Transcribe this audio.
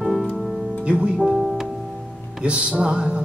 You weep, you smile.